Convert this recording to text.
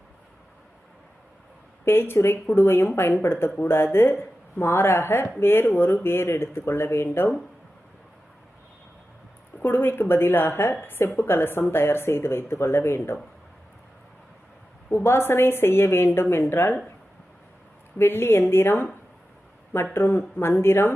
பேய்ச்சுரை குடுவையும் பயன்படுத்தக்கூடாது. மாறாக வேறு ஒரு வேர் எடுத்துக்கொள்ள வேண்டும். குடுவைக்கு பதிலாக செப்பு கலசம் தயார் செய்து வைத்து கொள்ள வேண்டும். உபாசனை செய்ய வேண்டும் என்றால் வெள்ளி எந்திரம் மற்றும் மந்திரம்.